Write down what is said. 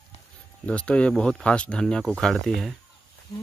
दोस्तों ये बहुत फास्ट धनिया को उखाड़ती है।